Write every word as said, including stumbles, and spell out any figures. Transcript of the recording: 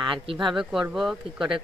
আর কিভাবে করব, কি করে।